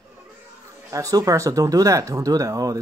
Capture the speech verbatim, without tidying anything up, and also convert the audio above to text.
I have super, so don't do that. Don't do that. Oh, this.